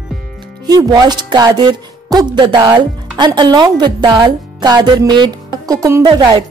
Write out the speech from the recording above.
He watched Kadir cook the dal, and along with dal, Kadir made a cucumber raita.